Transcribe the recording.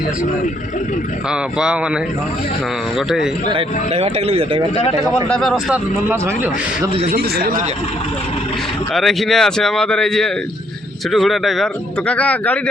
হ্যাঁ, পাওয়া মানে হ্যাঁ গোটেই। ড্রাইভারটাকে নিবি, ড্রাইভারটাকে বল, ড্রাইভার ওস্তাদ মাছ ভাঙলো, জলদি যা, জলদি যা, জলদি যা। আর এখানে আছে আমাদের এই যে ছোট ঘোড়া ড্রাইভার। তো কাকা, গাড়িটা।